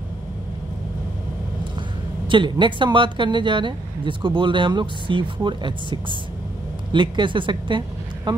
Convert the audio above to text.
चलिए नेक्स्ट हम बात करने जा रहे हैं जिसको बोल रहे हैं हम लोग C4H6। लिख कैसे सकते हैं हम?